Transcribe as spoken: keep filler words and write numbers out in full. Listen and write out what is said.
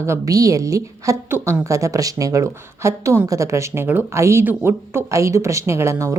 ಬಿಯಲ್ಲಿ ಹತ್ತು ಅಂಕದ ಪ್ರಶ್ನೆಗಳು, ಹತ್ತು ಅಂಕದ ಪ್ರಶ್ನೆಗಳು ಐದು, ಒಟ್ಟು ಐದು ಪ್ರಶ್ನೆಗಳನ್ನು ಅವರು.